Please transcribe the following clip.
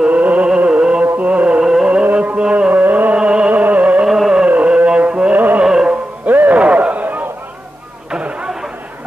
Of, of, of.